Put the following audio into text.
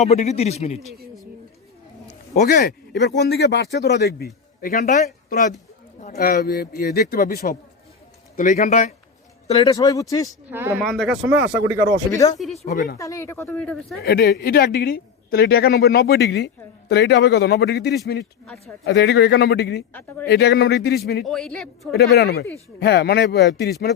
90 degree 30 minute. ওকে, এবার কোন দিকে বাড়ছে তোরা দেখবি, এখানটায় তোরা দেখতে পাবি সব। তাহলে এখানটায়, তাহলে এটা সবাই বুঝছিস? তাহলে মান দেখার সময় আশা করি কারো অসুবিধা হবে না। তাহলে এটা কত মিনিট হবে স্যার? এটা 1 ডিগ্রি, তাহলে এটা 91, 90 ডিগ্রি, তাহলে এটা হবে কত? 90 degree 30 minute. আচ্ছা, এটা 91 ডিগ্রি, এটা 91 ডিগ্রি 30 মিনিট, এটা 92, হ্যাঁ মানে 30 মানে।